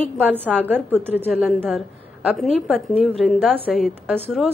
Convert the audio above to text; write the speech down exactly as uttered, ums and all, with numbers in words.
एक बार सागर पुत्र जलंधर अपनी पत्नी वृंदा सहित असुरों।